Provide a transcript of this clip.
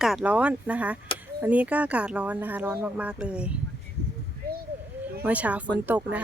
ากาศร้อนนะคะ วันนี้ก็อากาศร้อนนะคะ ร้อนมากๆเลย เมื่อเช้าฝนตกนะคะ